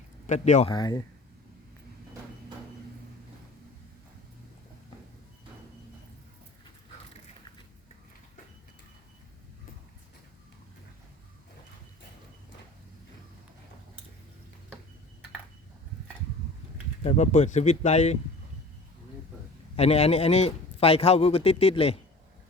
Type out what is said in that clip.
แป๊บเดียวหาย แต่ว่าเปิดสวิตช์ไว้ อันนี้ไฟเข้าปุ๊บก็ติดๆเลย